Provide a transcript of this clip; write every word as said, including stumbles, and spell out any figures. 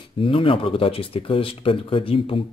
Nu mi-au plăcut aceste căști pentru că din punct